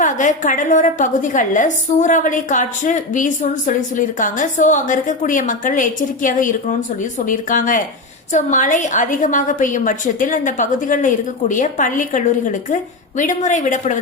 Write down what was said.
கடலோர பகுதிகளில் சூறாவளி காற்று வீசும்னு சொல்லியிருக்காங்க. ஸோ அங்க இருக்கக்கூடிய மக்கள் எச்சரிக்கையாக இருக்கணும்னு சொல்லியிருக்காங்க. ஸோ மழை அதிகமாக பெய்யும் பட்சத்தில் அந்த பகுதிகளில் இருக்கக்கூடிய பள்ளி கல்லூரிகளுக்கு விடுமுறை விடப்படுவது.